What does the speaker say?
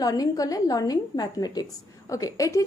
Learning କଲେ, learning mathematics. Okay, ଏଠି।